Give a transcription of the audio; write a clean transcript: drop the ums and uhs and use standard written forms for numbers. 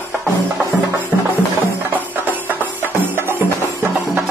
(no speech)